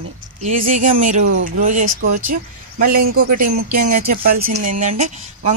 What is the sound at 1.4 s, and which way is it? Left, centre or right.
Speech, right.